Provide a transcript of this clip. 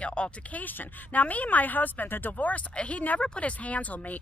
Altercation. Now, me and my husband, the divorce, he never put his hands on me.